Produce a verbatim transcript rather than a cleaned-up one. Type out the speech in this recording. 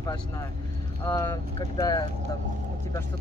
Важна. А, когда там у тебя что-то.